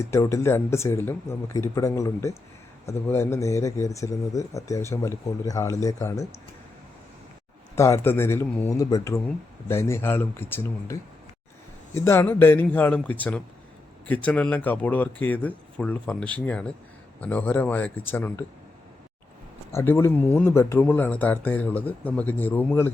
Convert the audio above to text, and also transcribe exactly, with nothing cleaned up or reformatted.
Sit ഔട്ടിൽ രണ്ട് സൈഡിലും നമുക്ക് ഇരിപ്പിടങ്ങളുണ്ട്. അതുപോലെ തന്നെ നേരെ കയറി ചെല്ലുന്നത് അത്യാവശ്യം വലിപ്പമുള്ളൊരു ഹാളിലേക്കാണ്. താഴത്തെ നിലയിൽ മൂന്ന് ബെഡ്റൂമും ഡൈനിങ് ഹാളും കിച്ചണും ഉണ്ട്. ഇതാണ് ഡൈനിങ് ഹാളും കിച്ചണും. കിച്ചണെല്ലാം കബോർഡ് വർക്ക് ചെയ്ത് ഫുൾ ഫർണിഷിംഗ് ആണ്. മനോഹരമായ കിച്ചണുണ്ട്. അടിപൊളി മൂന്ന് ബെഡ്റൂമുകളാണ് താഴത്തെ നിലയിലുള്ളത്. നമുക്ക് ഇനി റൂമുകൾ.